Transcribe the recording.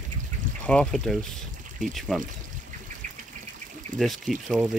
Half a dose each month. This keeps all